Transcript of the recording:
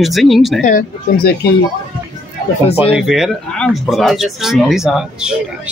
Uns desenhinhos, né? É, temos aqui para fazer. Como Podem ver, há uns bordados personalizados.